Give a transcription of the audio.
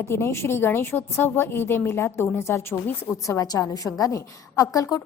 वतीने श्री गणेशोत्सव व ईद ए मिलाद 2024 उत्सवाच्या अनुषंगाने अक्कलकोट.